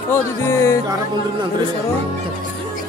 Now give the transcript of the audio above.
ও দিদি।